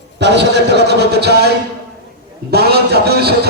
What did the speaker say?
তাদের সাথে একটা কথা বলতে চাই, বাংলার জাতীয়।